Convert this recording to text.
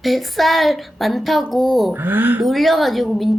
뱃살 많다고 놀려가지고.